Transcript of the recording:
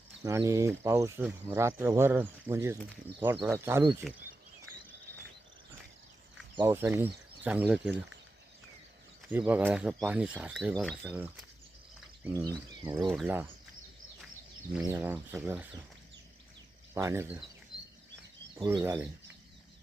आणि पाऊस रात्रभर म्हणजे थोडा थोडा चालूच आहे. पावसाने चांगलं केलं. हे बघा, असं पाणी साचलंय बघा सगळं रोडला, याला सगळं असं पाण्याचं फुल झालं.